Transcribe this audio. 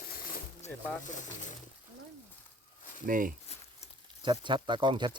นี่ ชัดๆตากล้องชัด